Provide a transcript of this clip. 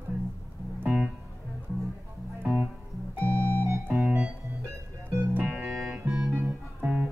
(no speech)